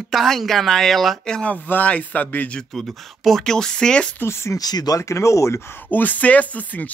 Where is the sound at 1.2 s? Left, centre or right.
Centre.